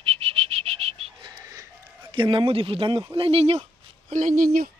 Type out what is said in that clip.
Aquí andamos disfrutando. Hola, niño. Hola, niño.